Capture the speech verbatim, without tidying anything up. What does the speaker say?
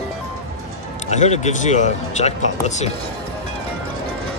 I heard it gives you a jackpot. Let's see.